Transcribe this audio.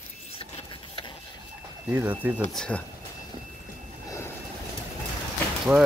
Идат, идат сега. Тоа.